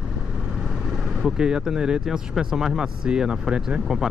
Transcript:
Porque a Teneré tem uma suspensão mais macia na frente, né? Comparado